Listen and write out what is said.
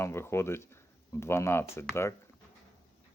Виходить 12, так?